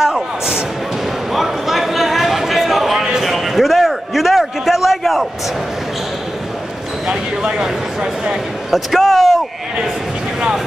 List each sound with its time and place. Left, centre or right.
0.0 s speech: centre
1.3 s a sound: centre
7.1 s speech: centre
8.6 s speech: centre